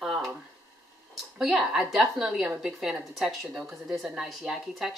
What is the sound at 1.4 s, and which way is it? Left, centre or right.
A woman's voice, centre.